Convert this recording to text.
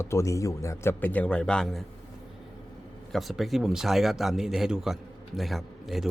ตัวนี้อยู่นะครับ จะเป็นอย่างไรบ้างนะ กับสเปคที่ผมใช้ก็ตามนี้เดี๋ยวให้ดูก่อนนะครับเดี๋ยวให้ดู